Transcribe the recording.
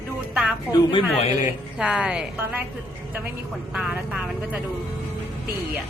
ดูตาคม ดูไม่หมวยเลย ใช่ ตอนแรกคือจะไม่มีขนตาแล้วตามันก็จะดูตี่อ่ะ